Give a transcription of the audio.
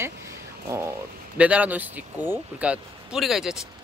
매달아 놓을 수도 있고, 그러니까 뿌리가 이제